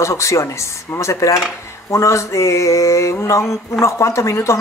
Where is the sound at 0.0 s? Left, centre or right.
Left.